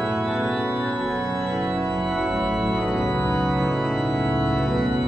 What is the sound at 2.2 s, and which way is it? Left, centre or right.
Organ, centre.